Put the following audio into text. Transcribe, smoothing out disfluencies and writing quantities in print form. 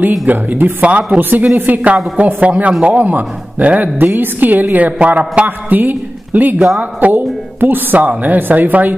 Liga. E de fato, o significado conforme a norma, né, diz que ele é para partir, ligar ou pulsar, né? Isso aí vai.